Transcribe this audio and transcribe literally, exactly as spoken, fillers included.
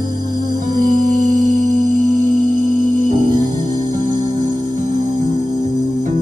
(no speech)